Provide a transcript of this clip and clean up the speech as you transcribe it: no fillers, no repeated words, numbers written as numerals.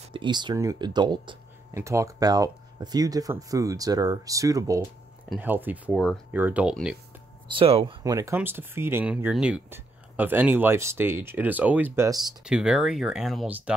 the Eastern Newt adult and talk about a few different foods that are suitable and healthy for your adult newt. So, when it comes to feeding your newt of any life stage, it is always best to vary your animal's diet.